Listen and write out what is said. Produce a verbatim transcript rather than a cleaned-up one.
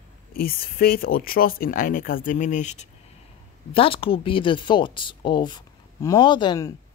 His faith or trust in I N E C has diminished. That could be the thought of more than